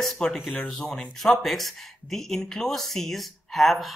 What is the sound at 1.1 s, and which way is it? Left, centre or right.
Speech, centre.